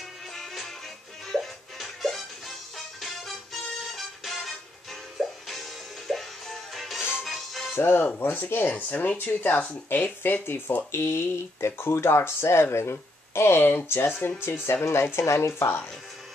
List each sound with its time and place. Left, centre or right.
1.3 s music: centre
7.0 s music: centre
7.2 s music: centre
7.7 s speech: left
8.2 s speech: left
10.9 s speech: left
15.2 s speech: left